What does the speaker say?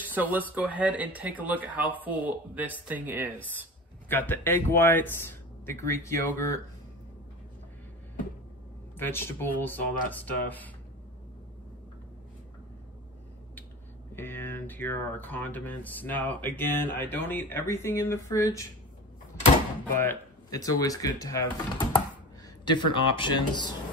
So let's go ahead and take a look at how full this thing is. Got the egg whites, the Greek yogurt, vegetables, all that stuff. And here are our condiments. Now, again, I don't eat everything in the fridge, but it's always good to have different options.